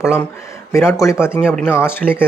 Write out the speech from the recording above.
போகலாம். விராட் கோலி பார்த்தீங்க அப்படின்னா ஆஸ்திரேலியாவுக்கு.